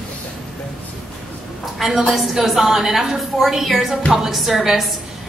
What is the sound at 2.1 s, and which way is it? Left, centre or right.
A woman's voice, centre.